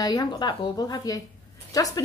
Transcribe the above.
No, you haven't got that bauble, have you? Jasper.